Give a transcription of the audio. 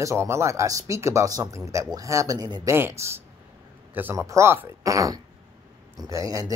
This all my life. I speak about something that will happen in advance because I'm a prophet. Okay, and